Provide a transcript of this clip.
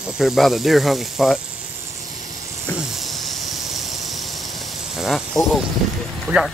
Up here by the deer hunting spot. And we got